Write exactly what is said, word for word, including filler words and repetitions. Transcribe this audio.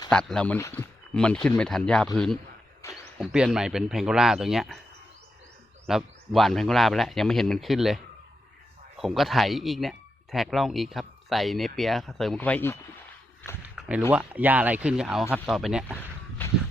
ตัดแล้วมัน มันขึ้นไม่ทันหญ้าพื้น ผมเปลี่ยนใหม่เป็นแพงโกล่าตรงเนี้ย แล้วหว่านแพงโกล่าไปแล้ว ยังไม่เห็นมันขึ้นเลย ผมก็ไถอีกเนี่ย แทกร่องอีกครับ ใส่เนเปียเสริมเข้าไปอีก ไม่รู้ว่าหญ้าอะไรขึ้นก็เอาครับ ต่อไปเนี้ย